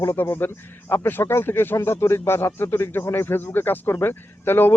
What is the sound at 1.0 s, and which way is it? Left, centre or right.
Speech, left.